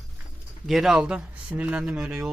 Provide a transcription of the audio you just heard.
Geri aldım. Sinirlendim öyle yol.